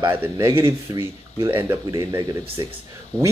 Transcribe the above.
By the negative 3, we'll end up with a negative 6. We